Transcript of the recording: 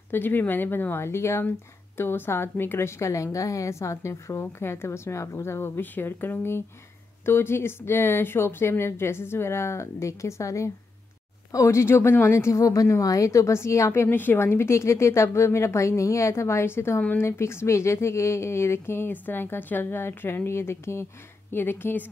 तो जी फिर मैंने बनवा लिया। तो साथ में क्रश का लहंगा है, साथ में फ्रॉक है, तो बस मैं आप लोगों के साथ वो भी शेयर करूँगी। तो जी इस शॉप से हमने ड्रेसेस वगैरह देखे सारे, और जी जो बनवाने थे वो बनवाए। तो बस ये यहाँ पे हमने शेरवानी भी देख लेते, तब मेरा भाई नहीं आया था बाहर से, तो हम उन्हें पिक्स भेज रहे थे कि ये देखें इस तरह का चल रहा है ट्रेंड, ये देखें, ये देखें। इस।